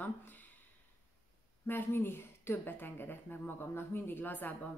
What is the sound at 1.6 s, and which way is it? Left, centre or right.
Speech, left.